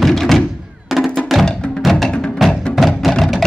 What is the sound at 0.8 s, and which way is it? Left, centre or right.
Music, centre.